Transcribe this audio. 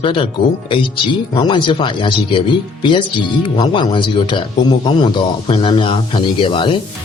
Expected goal XG 1.65ရရှိခဲ့ပြီး PSG 1.10ထက်ပိုမိုကောင်းမွန်သောအခွင့်အလမ်းများဖန်တီးခဲ့ပါတယ်။